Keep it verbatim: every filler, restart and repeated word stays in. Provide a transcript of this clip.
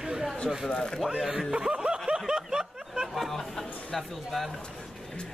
Sorry for that. What? Wow, that feels bad.